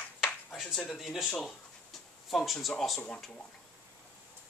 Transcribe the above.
I should say that the initial functions are also one-to-one.